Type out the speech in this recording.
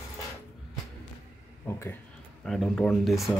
Okay, I don't want this.